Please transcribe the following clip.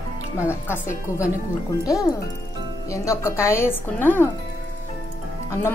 బాగా కాస్త ఎక్కువగానే కూరుకుంటే ఏందో ఒక్క కాయ వేసుకున్నా అన్నం.